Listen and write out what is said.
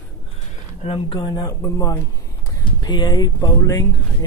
And I'm going out with my PA bowling.